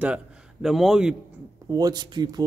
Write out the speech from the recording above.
The more we watch people.